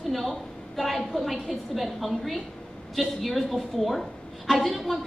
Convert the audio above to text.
To know that I had put my kids to bed hungry just years before. I didn't want